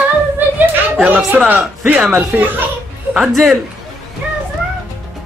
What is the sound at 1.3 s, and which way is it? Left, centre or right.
Speech, right.